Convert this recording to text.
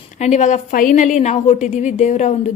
And ಇವಾಗ finally ನಾವು ಹೊರಟಿದ್ದೀವಿ ದೇವರ ಒಂದು.